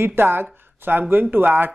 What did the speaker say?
Tag. So I'm going to add